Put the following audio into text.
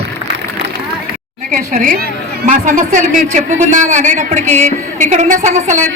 లోకేశ్వరి, మా సమస్యలు మేము చెప్పుకుందాం అనేటప్పటికీ ఇక్కడ ఉన్న సమస్యలు.